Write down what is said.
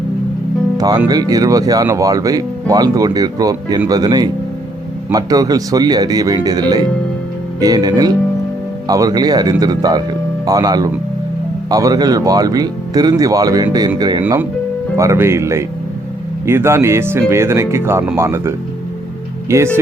தாங்கள் இருவகையான வாழ்வை வாழ்ந்து கொண்டிருக்கிறோம் என்பதனை மற்றவர்கள் சொல்லி அறிய வேண்டியதில்லை. ஏனெனில் அவர்களே அறிந்திருந்தார்கள். ஆனாலும் அவர்கள் வாழ்வில் திருந்தி வாழ வேண்டும் என்கிற எண்ணம் வரவே இல்லை. இதுதான் இயேசுவின் வேதனைக்கு காரணமானது. இயேசு.